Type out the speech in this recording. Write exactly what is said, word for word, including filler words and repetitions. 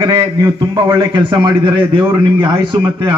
ನೀವು ತುಂಬಾ ಒಳ್ಳೆ ಕೆಲಸ ಮಾಡಿದರೆ ದೇವರು ನಿಮ್ಗೆ ಆಯುಸ್ಸು ಮತ್ತೆ.